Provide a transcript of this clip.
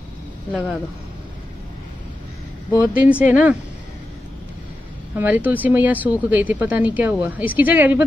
लगा दो। बहुत दिन से ना हमारी तुलसी मैया सूख गई थी, पता नहीं क्या हुआ। इसकी जगह भी।